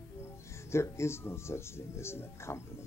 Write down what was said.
There is no such thing as an accompaniment.